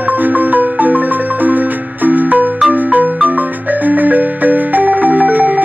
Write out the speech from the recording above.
(no speech)